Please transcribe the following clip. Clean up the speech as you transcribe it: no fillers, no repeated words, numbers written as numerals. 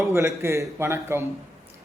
உறவுகளுக்கு வணக்கம்.